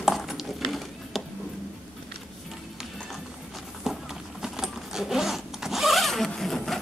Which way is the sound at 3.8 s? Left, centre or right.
Centre.